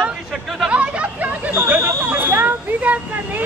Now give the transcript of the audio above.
Ya bir dakika, ne?